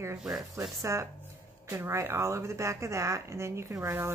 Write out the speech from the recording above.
Here where it flips up, you can write all over the back of that, and then you can write all